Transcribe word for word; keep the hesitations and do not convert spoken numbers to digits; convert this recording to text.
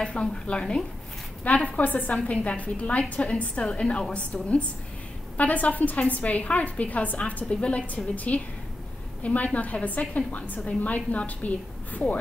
Lifelong learning. That, of course, is something that we'd like to instill in our students, but it's oftentimes very hard because after the will activity, they might not have a second one, so they might not be forced.